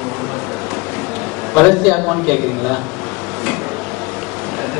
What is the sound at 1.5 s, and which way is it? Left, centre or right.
A man's voice, centre.